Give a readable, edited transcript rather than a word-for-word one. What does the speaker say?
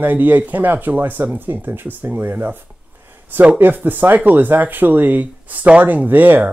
98 came out July 17th, interestingly enough. So if the cycle is actually starting there,